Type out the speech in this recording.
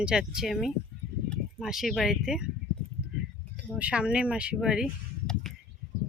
যাচ্ছি আমি মাসির বাড়িতে। তো সামনে মাসির বাড়ি।